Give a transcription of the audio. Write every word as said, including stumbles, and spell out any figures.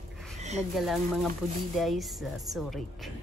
Naggala ang mga budiday sa Zurich.